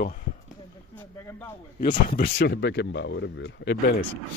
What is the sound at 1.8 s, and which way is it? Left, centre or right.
Speech, left.